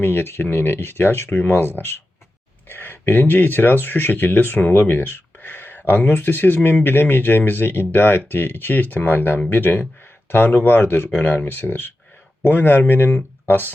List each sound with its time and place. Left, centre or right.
0.0 s speech: left